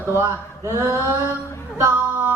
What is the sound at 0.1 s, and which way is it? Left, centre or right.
Speech, right.